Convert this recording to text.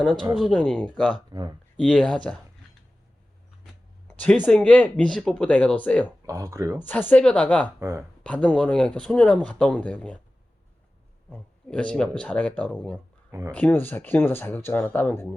청소년이니까 이해하자. 제일 센 게 민식법보다 애가 더 세요. 아, 그래요? 차 세벼다가 받은 거는 그냥 소년 한번 갔다 오면 돼요, 그냥. 열심히 앞으로 잘하겠다 그러고 그냥. 기능사 자격증 하나 따면 됩니다.